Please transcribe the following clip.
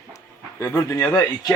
Öbür dünyada iki.